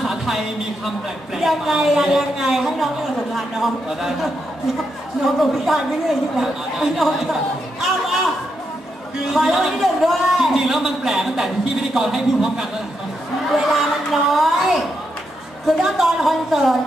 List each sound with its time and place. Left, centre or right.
0.1 s a sound: centre
1.4 s a woman's voice: centre
9.3 s a woman's voice: centre
13.7 s a woman's voice: centre